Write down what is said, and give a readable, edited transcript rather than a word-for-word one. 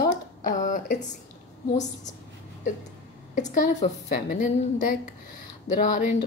It's kind of a feminine deck. There aren't